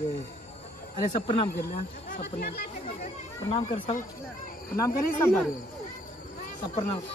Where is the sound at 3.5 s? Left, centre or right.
Left.